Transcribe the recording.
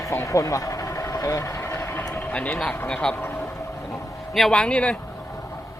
สองคนว่ะ เออ อันนี้หนักนะครับ เนี่ยวางนี่เลย